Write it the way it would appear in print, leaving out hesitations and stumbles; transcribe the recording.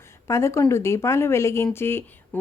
11 దీపాలు వెలిగించి.